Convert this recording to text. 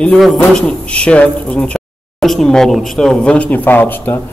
Или във външни shared, означава външни модулчета, във външни файлчета.